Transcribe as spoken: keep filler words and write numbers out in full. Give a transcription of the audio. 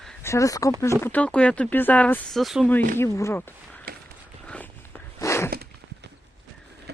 Ще раз копнеш бутилку, я тобі зараз засуну її в рот.